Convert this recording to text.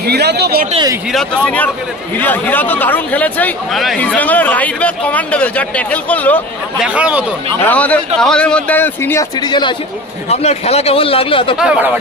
হীরা তো বটে, হীরা তো সিনিয়র, হীরা তো দারুণ খেলেছেই। ইস্ট বেঙ্গলের right back commandable, যা ট্যাকেল করলো দেখার মতো। আমাদের মধ্যে একজন সিনিয়র সিটিজেন আছে, আপনার খেলা কেমন লাগলো এত?